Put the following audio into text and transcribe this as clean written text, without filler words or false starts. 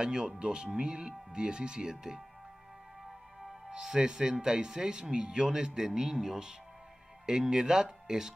Año 2017, 66 millones de niños en edad